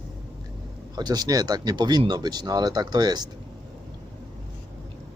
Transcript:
Chociaż nie, tak nie powinno być, no ale tak to jest.